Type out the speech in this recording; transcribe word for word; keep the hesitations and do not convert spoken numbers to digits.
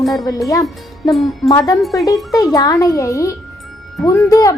உணர்வு இல்லையா? இந்த மதம் பிடித்த யானையை உந்து.